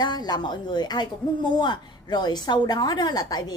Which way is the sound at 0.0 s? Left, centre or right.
Left.